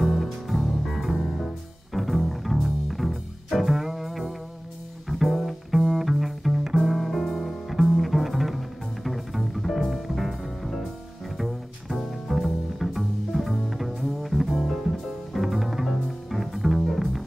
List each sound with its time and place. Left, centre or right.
0.0 s music: centre
5.2 s double bass: centre
6.8 s music: centre
11.3 s double bass: centre
14.7 s music: centre